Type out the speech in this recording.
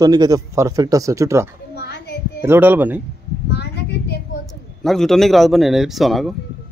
నీకైతే పర్ఫెక్ట్ వస్తుంది. చుట్టరా ఎట్లా చుట్టాలి పని? నాకు చుట్టడానికి రాదు పని, నేర్పిస్తావు నాకు?